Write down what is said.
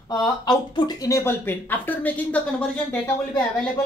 Output enable pin. After making the conversion, data will be available.